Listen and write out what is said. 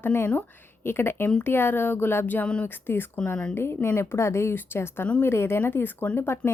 నేను ఇక్కడ MTR gulab jamun mix తీసుకున్నానండి. నేను ఎప్పుడు అదే యూస్ చేస్తాను. మీరు ఏదైనా తీసుకోండి, బట్.